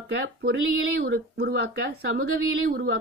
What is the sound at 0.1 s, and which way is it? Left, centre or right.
Speech, right.